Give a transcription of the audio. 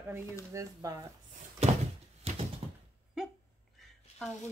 I'm going to use this box. I will.